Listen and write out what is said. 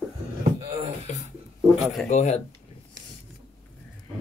Okay. Go ahead.